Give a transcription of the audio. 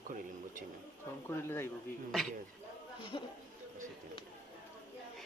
করিলেন, বুঝছি না। কম করিলে যাইব কি? ঠিক আছে।